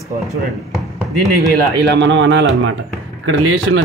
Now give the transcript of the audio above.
చూడండి, దీన్ని ఇలా ఇలా మనం అనాలన్నమాట. ఇక్కడ లేచి ఉన్న.